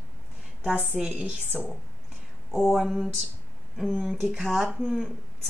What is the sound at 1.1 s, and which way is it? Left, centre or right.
Speech, right.